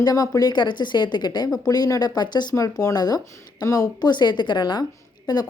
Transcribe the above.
கொஞ்சமாக புளி கரைச்சி சேர்த்துக்கிட்டேன். இப்போ புளியினோட பச்சை ஸ்மெல் போனதும் நம்ம உப்பு சேர்த்துக்கிறலாம். இப்போ இந்த